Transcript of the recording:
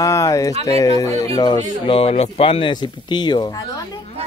Los panes y pitillos. ¿A dónde?